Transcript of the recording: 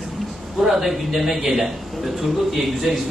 Burada gündeme gelen ve Turgutlu'ya güzel hizmet